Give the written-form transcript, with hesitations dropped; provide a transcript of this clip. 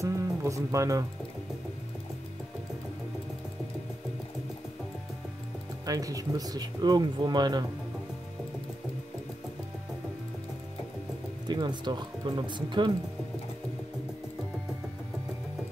Wo sind meine... Eigentlich müsste ich irgendwo meine Dingens doch benutzen können.